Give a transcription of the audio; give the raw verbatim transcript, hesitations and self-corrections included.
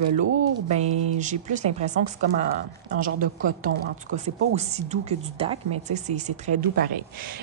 Velours, ben j'ai plus l'impression que c'est comme en, en genre de coton. En tout cas, c'est pas aussi doux que du D A C, mais tu sais, c'est, c'est très doux pareil.